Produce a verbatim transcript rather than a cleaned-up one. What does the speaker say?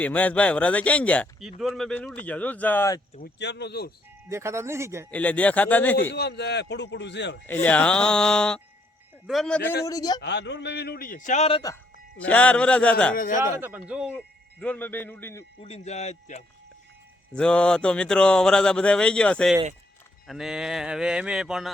મહેશભાઈ, વરાજા ક્યાં ગયા? ઈ ડ્રોન માં બેન ઉડી ગયા. જો જાય, હું ક્યારનો જોઉં છું. દેખાતા જ નથી કે. એટલે દેખાતા નથી. ઓ, જો આમ જાય, પડું પડું છે હવે. એટલે હા. ડ્રોન માં બેન ઉડી ગયા. હા, ડ્રોન માં બેન ઉડી ગયા. ચાર હતા. ચાર વરાજા હતા. ચાર હતા, પણ જો ડ્રોન માં બેન ઉડીને ઉડીને જાય ત્યાં. જો તો મિત્રો, વરાજા બધા વહી ગયો છે અને હવે અમે પણ.